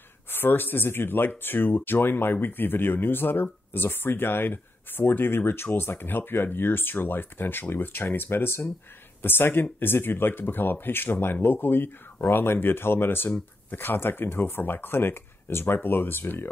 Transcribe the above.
First is if you'd like to join my weekly video newsletter, there's a free guide, 4 daily rituals that can help you add years to your life potentially with Chinese medicine. The second is if you'd like to become a patient of mine locally or online via telemedicine, the contact info for my clinic is right below this video.